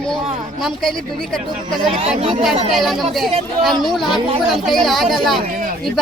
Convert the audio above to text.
ನಮ್ಮ ಕೈಲಿ ಬಿಡಿ ಕಟ್ಟೋದು ಕಣ್ಣು ಕಾಣಿಸ್ತಾ ಇಲ್ಲ ನಮ್ಗೆ. ಆ ನೂಲು ಹಾಕೋಕ್ಕೂ ನಮ್ಮ ಕೈಲಿ ಆಗಲ್ಲ. ಈ.